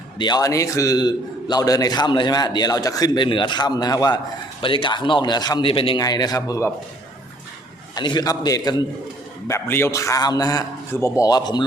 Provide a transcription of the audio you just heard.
เดี๋ยวอันนี้คือเราเดินในถ้ำแล้วใช่ไหมเดี๋ยวเราจะขึ้นไปเหนือถ้ำนะฮะว่าบรรยากาศข้างนอกเหนือถ้ำนี่เป็นยังไงนะครับคือแบบ อันนี้คืออัปเดตกันแบบ real time นะฮะคือบอกว่าผม